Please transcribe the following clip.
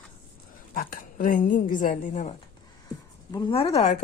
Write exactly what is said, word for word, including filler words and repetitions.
Bakın rengin güzelliğine bak. Bunları da arkadaşlar.